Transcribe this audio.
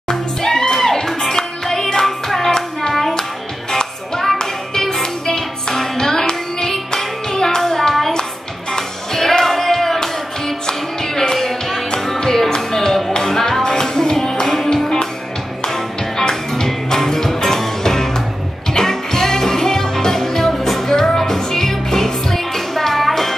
Said you'd stay late on Friday night so I could do some dancing underneath the neon lights. Get out of the kitchen, do a little fixing up with my own hand. And I couldn't help but notice, girl, that you keep slinking by.